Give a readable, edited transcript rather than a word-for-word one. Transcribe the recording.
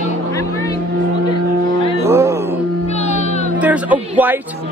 There's a white